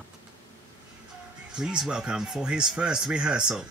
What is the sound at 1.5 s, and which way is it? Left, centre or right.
Speech, centre.